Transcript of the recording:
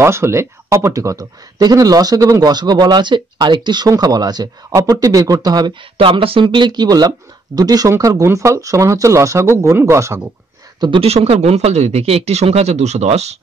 10 হলে অপরটি কত? তো এখানে লসাগু এবং গসাগু বলা আছে আর একটি সংখ্যা বলা আছে, অপরটি বের করতে হবে। তো আমরা সিম্পলি কি বললাম, দুটি সংখ্যার গুণফল সমান হচ্ছে লসাগু গুণ গসাগু। তো দুটি সংখ্যার গুণফল যদি দেখি, একটি সংখ্যা আছে 210।